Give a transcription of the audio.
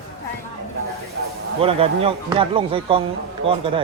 บ่นั้นก็ยัดลงใส่กล่องก่อนก็ได้